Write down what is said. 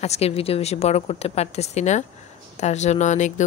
আজকের ভিডিও বেশি বড় করতে পারতেছি না, তার জন্য অনেক।